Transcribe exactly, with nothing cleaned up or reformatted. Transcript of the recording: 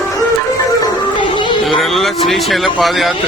ಇವರೆಲ್ಲ ಶ್ರೀಶೈಲ ಪಾದಯಾತ್ರೆ.